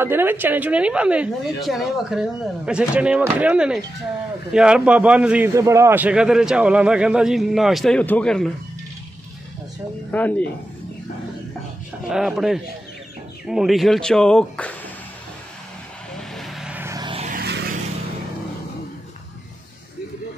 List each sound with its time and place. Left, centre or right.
0.0 s a man's voice: centre
10.1 s speech: centre
12.1 s a man's voice: centre
16.2 s vehicle: centre; by 17.3 s right
17.3 s vehicle: right